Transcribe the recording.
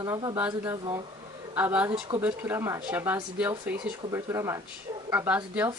A nova base da Avon, a base de cobertura mate, a base Ideal Face de cobertura mate. A base Ideal.